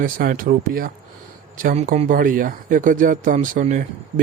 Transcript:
60 રૂપિયા. જામખંભાળિયા 1302.